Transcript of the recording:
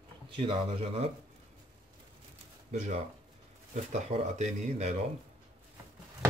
بشيلها على جنب، برجع بفتح ورقة تانية نايلون.